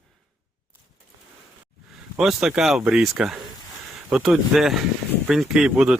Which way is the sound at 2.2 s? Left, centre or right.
Centre.